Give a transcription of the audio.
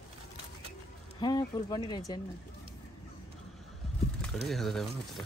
फुल पनि रहेछ नि।